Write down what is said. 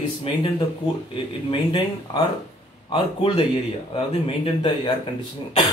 Is maintain the cool, it maintain or cool the area. அதாவது maintain the air conditioning.